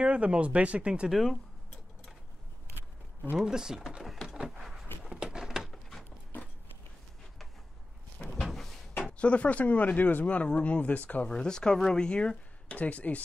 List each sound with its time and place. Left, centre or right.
0.0 s speech: right
1.1 s speech: centre
3.3 s speech: centre
4.5 s a sound: centre
5.6 s a sound: centre
8.5 s door: centre
9.2 s speech: left
11.2 s speech: centre